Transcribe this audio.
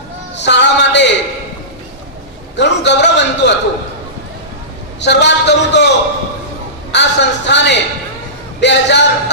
શાળા માટે ઘણું ગૌરવવંતું હતું. શરૂઆત કરું તો આ સંસ્થાને 2000.